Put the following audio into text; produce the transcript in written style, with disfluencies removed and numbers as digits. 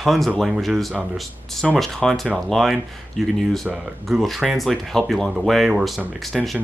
Tons of languages. There's so much content online. You can use Google Translate to help you along the way, or some extensions.